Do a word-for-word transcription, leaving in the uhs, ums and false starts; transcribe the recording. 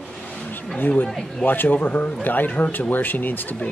You would watch over her, guide her to where she needs to be.